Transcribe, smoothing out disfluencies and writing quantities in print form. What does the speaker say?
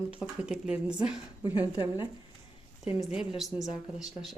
Mutfak peteklerinizi bu yöntemle temizleyebilirsiniz arkadaşlar.